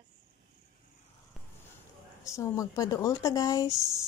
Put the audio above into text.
So magpaduol ta, guys.